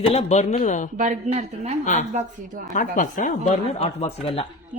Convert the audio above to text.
ಇದೆಲ್ಲ burner. Bergner ma'am, hot box ಇದು. Hot box, burner hot box ಇವೆಲ್ಲ.